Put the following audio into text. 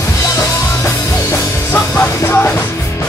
Some fucking times.